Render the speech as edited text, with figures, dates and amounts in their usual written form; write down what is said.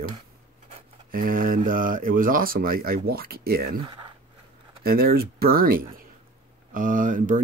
And it was awesome. I walk in, and there's Bernie. And Bernie.